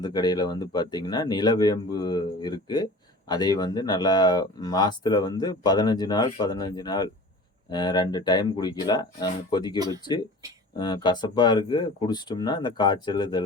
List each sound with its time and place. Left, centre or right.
0.0 s speech: centre
9.7 s speech: centre
10.8 s speech: centre